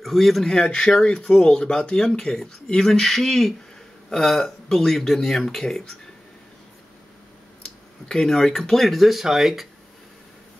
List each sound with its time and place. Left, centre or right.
0.0 s speech: centre
0.7 s speech: centre
8.1 s speech: centre